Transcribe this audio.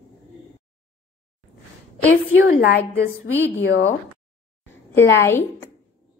If you like this video, like,